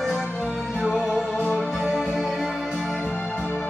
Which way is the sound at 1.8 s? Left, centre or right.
Centre.